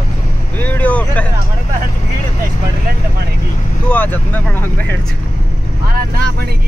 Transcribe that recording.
Video. भीड़ तो इस पर लंड बनेगी। तू आ जा, मैं बना बैठ। अरे ना बनेगी।